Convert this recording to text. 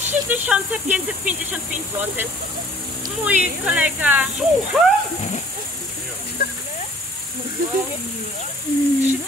3555 zł. Mój kolega. Słucham?